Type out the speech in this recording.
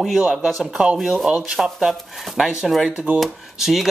Heel. I've got some cow heel all chopped up, nice and ready to go. So you